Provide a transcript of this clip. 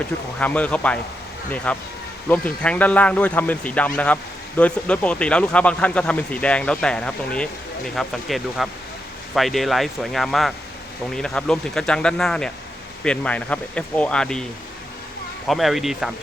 เป็นชุดของ Hamer เข้าไปนี่ครับรวมถึงแท้งด้านล่างด้วยทำเป็นสีดำนะครับ โดยปกติแล้วลูกค้าบางท่านก็ทำเป็นสีแดงแล้วแต่นะครับตรงนี้นี่ครับสังเกตดูครับ ไฟ daylight สวยงามมากตรงนี้นะครับ รวมถึงกระจังด้านหน้าเนี่ยเปลี่ยนใหม่นะครับ FORD พร้อม LED 3